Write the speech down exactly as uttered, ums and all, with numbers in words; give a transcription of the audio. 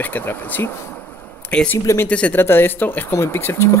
Que atrapen, ¿sí? Eh, simplemente se trata de esto, es como en Pixel, chicos.